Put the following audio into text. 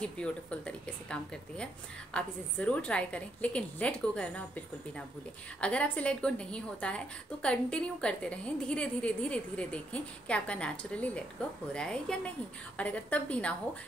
ही beautiful तरीके से काम करती है। आप इसे ज़रूर ट्राई करें, लेकिन let go करना आप बिल्कुल भी ना भूलें। अगर आपसे let go नहीं होता है तो कंटिन्यू करते रहें, धीरे धीरे धीरे धीरे देखें कि आपका naturally let go हो रहा है या नहीं। और अगर तब भी ना हो।